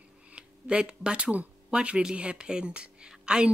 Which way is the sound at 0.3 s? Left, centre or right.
Centre.